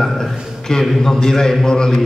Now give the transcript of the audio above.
Che non direi moralista.